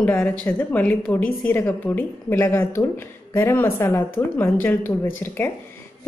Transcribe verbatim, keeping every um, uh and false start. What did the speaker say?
அரைச்சது, மல்லிப்பொடி, சீரகப்பொடி, மிளகாத்தூள், கரம் மசாலா தூள், மஞ்சள் தூள் வச்சுருக்கேன்.